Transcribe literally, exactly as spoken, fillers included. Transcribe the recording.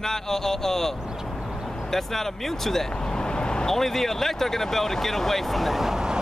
Not uh, uh, uh, that's not immune to that. Only the elect are gonna be able to get away from that.